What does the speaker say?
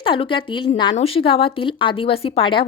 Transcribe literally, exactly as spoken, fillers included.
तालुक्यातील नानोशी गावातील आदिवासी पाड्यावर.